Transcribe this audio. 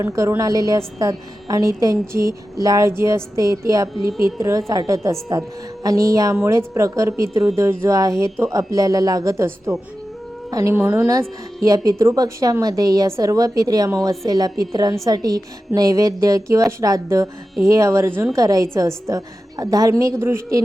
करून आलेले असतात आणि त्यांची लाळ जी असते ती आपली पितरं चाटत असतात आणि यामुळेच प्रखर पितृदोष जो आहे तो आपल्याला लागत असतो. आणि म्हणूनच या पितृपक्षामध्ये या सर्व पितृ अमावस्येला पितरांसाठी नैवेद्य किंवा श्राद्ध हे आवर्जून करायचं असतं. धार्मिक दृष्टीने.